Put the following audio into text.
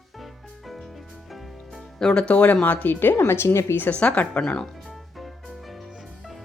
இதோட தோலை மாற்றிட்டு நம்ம சின்ன பீசஸாக கட் பண்ணணும்.